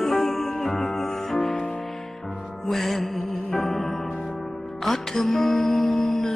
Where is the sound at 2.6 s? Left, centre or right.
Centre.